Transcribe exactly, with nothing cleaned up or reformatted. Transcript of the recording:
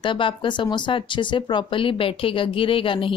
तब आपका समोसा अच्छे से प्रॉपरली बैठेगा, गिरेगा नहीं।